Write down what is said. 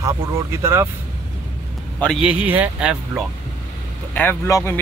Hapur road की तरफ। और यही है एफ ब्लॉक। तो एफ ब्लॉक में।